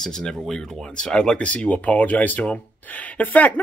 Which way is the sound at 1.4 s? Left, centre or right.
Left.